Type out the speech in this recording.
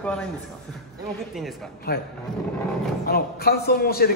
食わないんですか？もう食っていいんですか？はい。感想も教えて。